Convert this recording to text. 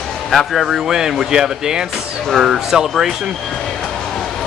After every win, would you have a dance or celebration?